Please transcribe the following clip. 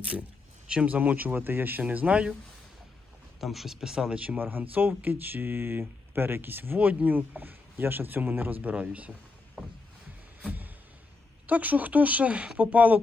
Чим замочувати, я ще не знаю. Там щось писали, чи марганцовки, чи перекись водню. Я ще в цьому не розбираюся. Так що, хто ще попало.